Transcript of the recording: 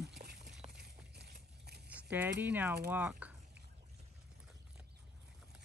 Steady now, walk.